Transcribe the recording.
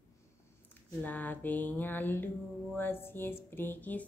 Lá vem a lua se espreguiçando.